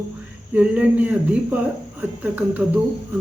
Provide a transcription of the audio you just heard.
ಎಳ್ಳೆಣ್ಣೆಯ ದೀಪ ಹಚ್ತಕ್ಕಂಥದ್ದು.